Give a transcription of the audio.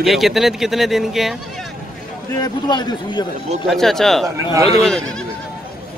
ये कितने कितने दिन के हैं? ये बुध वाले दिन सुई है। अच्छा, बुध वाले।